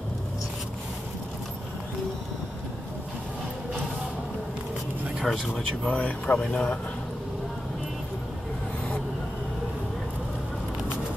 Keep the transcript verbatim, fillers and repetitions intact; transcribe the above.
That car's gonna let you by? Probably not.